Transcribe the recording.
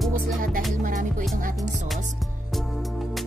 Buhos lahat dahil marami po itong ating sauce.